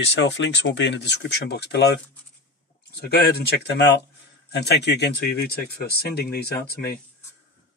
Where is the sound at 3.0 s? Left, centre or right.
Left.